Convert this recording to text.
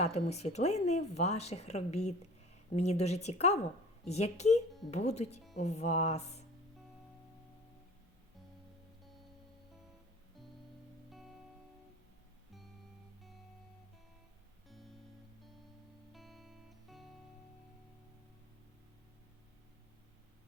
Чекатиму світлини ваших робіт. Мені дуже цікаво, які будуть у вас.